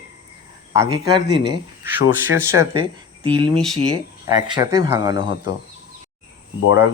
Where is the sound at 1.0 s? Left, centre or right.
Centre.